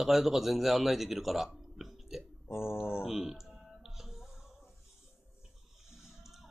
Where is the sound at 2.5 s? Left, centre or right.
Left.